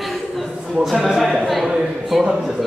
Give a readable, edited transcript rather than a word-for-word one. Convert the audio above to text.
相談ですよ。